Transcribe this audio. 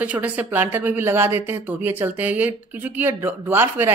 छोटे से प्लांटर में भी लगा देते हैं तो भी ये चलते हैं। ये क्योंकि ये ड्वार्फ।